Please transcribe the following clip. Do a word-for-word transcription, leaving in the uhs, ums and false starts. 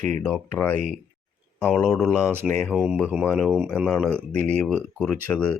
ഡോക്ടറായി. അവളോടുള്ള സ്നേഹവും ബഹുമാനവും എന്നാണ് ദിലീപ് കുറിച്ചത്.